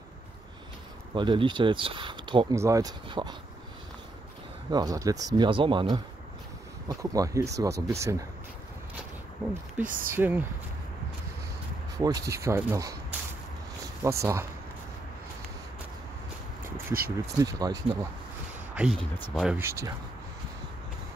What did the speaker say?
Weil der liegt ja jetzt trocken seit letztem Jahr Sommer, ne? Ach, guck mal, hier ist sogar so ein bisschen Feuchtigkeit noch. Wasser. Für Fische wird es nicht reichen, aber ei, den hat es aber erwischt hier.